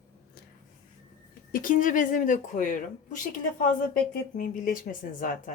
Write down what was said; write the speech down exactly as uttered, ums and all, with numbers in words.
İkinci bezemi de koyuyorum. Bu şekilde fazla bekletmeyin, birleşmesin zaten.